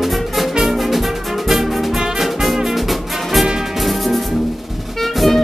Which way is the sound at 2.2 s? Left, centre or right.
Centre.